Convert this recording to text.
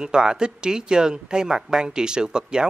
Tọa Thích Trí Chơn thay mặt Ban trị sự Phật giáo.